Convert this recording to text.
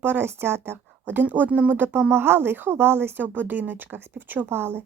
Поросятах, один одному допомагали і ховалися в будиночках, співчували.